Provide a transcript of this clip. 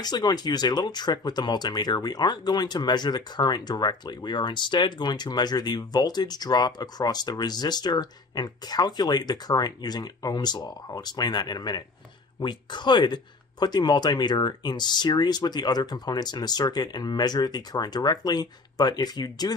Actually going to use a little trick with the multimeter. We aren't going to measure the current directly. We are instead going to measure the voltage drop across the resistor and calculate the current using Ohm's law. I'll explain that in a minute. We could put the multimeter in series with the other components in the circuit and measure the current directly, but if you do